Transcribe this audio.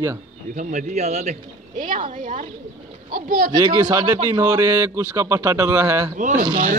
जित्थै मर्जी ज्यादा ते। एह् आ यार। ओ बहुत ये कि 3:30 हो रहे हैं, ये कुछ का पट्ठा टल रहा है।